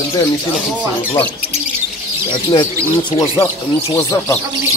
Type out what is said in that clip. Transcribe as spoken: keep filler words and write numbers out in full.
ميتين وخمسين ال black. عندنا النتوه الزرقاء، النتوه الزرقاء.